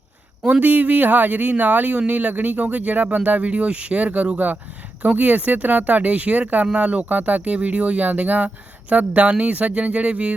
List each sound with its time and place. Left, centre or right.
0.6 s speech: right